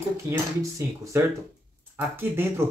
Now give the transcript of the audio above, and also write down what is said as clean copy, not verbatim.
525, certo? Aqui dentro.